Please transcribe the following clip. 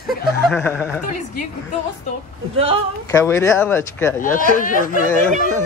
Кто лезгинку, кто восток. Да. Ковырялочка, я тоже умею.